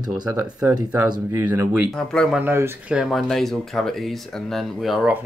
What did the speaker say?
It's had like 30,000 views in a week. I blow my nose, clear my nasal cavities, and then we are off.